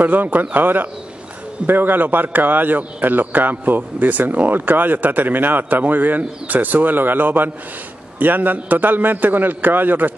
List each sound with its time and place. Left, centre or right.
0.0 s a man's voice: right